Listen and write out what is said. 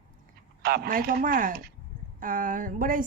ครับ หมายความว่าบ่ได้